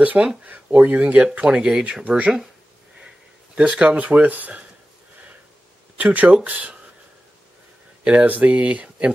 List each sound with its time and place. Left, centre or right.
0.0 s speech: right; by 1.9 s centre
2.0 s speech: right
3.5 s speech: right
5.9 s speech: right
8.0 s speech: right